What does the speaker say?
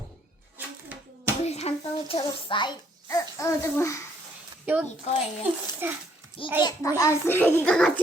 우리 산더미처럼 쌓인. 잠깐만. 여기 이거예요. 이게 다 쓰레기가 같이.